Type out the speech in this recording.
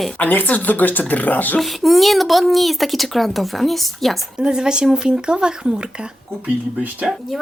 A nie chcesz do tego jeszcze drażu? Nie, no bo on nie jest taki czekoladowy, on jest jasny. Nazywa się muffinkowa chmurka. Kupilibyście? Nie.